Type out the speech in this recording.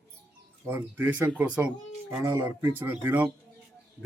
వారి దేశం కోసం ప్రాణాలు అర్పించిన దినం.